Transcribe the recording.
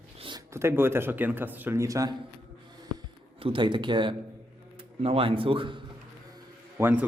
Tutaj były też okienka strzelnicze. Tutaj takie na łańcuch. Łańcuch.